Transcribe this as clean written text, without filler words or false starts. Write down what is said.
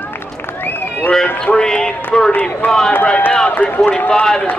We're at 3:35 right now. 3:45 is